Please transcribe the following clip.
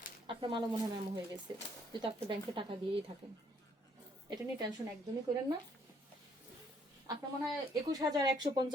আপনার মালও মনে হয় মেমো হয়ে গেছে, যেহেতু আপনি ব্যাংকে টাকা দিয়েই থাকেন। এটা নিয়ে টেনশন একদমই করেন না। আপনার মনে হয় 21,150।